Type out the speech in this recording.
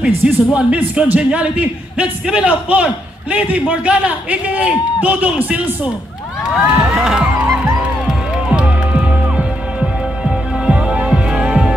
Season 1 Miss Congeniality. Let's give it up for Lady Morgana, aka Dodong Silso.